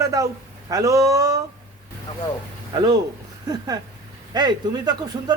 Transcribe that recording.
দাও। Hello. Hello. এই তুমি তো খুব সুন্দর।